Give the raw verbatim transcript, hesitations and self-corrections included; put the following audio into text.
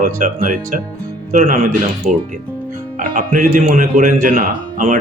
হচ্ছে আপনার ইচ্ছা। ধরুন আমি দিলাম ফোরটিন। আর আপনি যদি মনে করেন যে না, আমার